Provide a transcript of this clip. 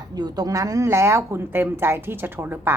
อยู่ตรงนั้นแล้วคุณเต็มใจที่จะทนหรือเปล่า